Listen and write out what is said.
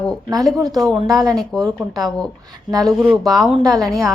నలుగురితో ఉండాలని కోరుకుంటావు, నలుగురు బాగుండాలని.